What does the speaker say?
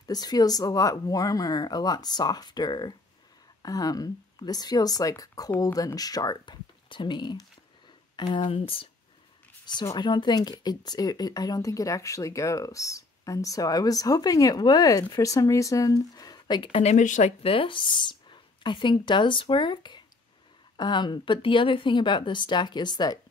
This feels a lot warmer, a lot softer. This feels like cold and sharp to me. And so I don't think it actually goes. And so I was hoping it would. For some reason, like an image like this, I think does work. But the other thing about this deck is that